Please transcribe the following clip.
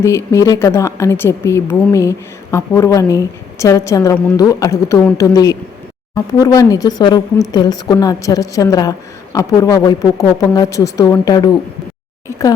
మీరే కదా అని చెప్పి భూమి అపూర్వని శరత్చంద్ర ముందు అడుగుతూ ఉంటుంది. అపూర్వ నిజ స్వరూపం తెలుసుకున్న శరత్చంద్ర అపూర్వ వైపు కోపంగా చూస్తూ ఉంటాడు. ఇక.